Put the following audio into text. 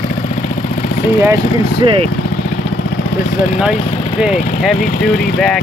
See, as you can see, this is a nice big heavy duty.